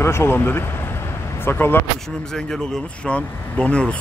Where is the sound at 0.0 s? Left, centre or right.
Left.